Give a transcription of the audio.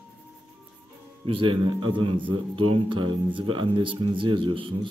Üzerine adınızı, doğum tarihinizi ve anne isminizi yazıyorsunuz.